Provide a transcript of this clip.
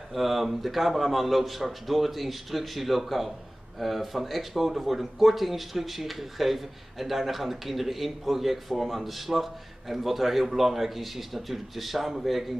De cameraman loopt straks door het instructielokaal van Expo. Er wordt een korte instructie gegeven en daarna gaan de kinderen in projectvorm aan de slag. En wat daar heel belangrijk is, is natuurlijk de samenwerking.